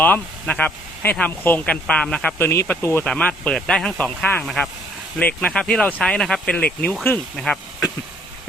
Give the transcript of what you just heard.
อมนะครับ ให้ทำโครงกันปาล์มนะครับ ตัวนี้ประตูสามารถเปิดได้ทั้งสองข้างนะครับ เหล็กนะครับที่เราใช้นะครับเป็นเหล็กนิ้วครึ่งนะครับ